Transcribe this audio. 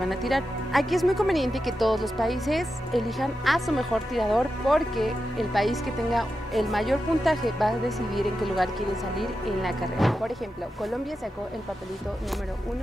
Van a tirar. Aquí es muy conveniente que todos los países elijan a su mejor tirador porque el país que tenga el mayor puntaje va a decidir en qué lugar quiere salir en la carrera. Por ejemplo, Colombia sacó el papelito número 1.